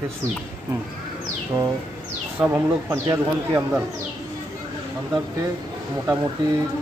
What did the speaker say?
सुई। तो सब हम लोग पंचायत भवन के अंदर थे मोटा मोटी।